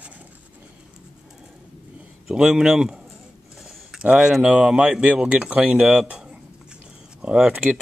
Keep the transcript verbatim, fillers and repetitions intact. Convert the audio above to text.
It's aluminum. I don't know. I might be able to get it cleaned up. I'll have to get